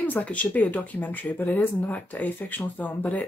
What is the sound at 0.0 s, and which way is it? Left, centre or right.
Speech, centre.